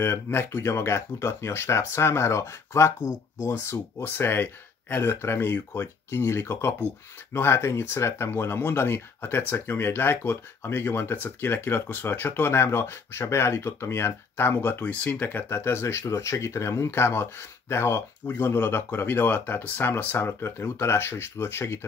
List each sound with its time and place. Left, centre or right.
0.0 s speech: left